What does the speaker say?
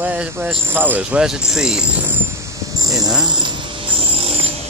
Where's the flowers? Where's the trees? You know?